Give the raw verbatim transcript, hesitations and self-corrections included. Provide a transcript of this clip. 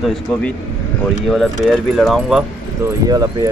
तो इसको भी और ये वाला पेयर भी लड़ाऊंगा। तो ये वाला पेयर।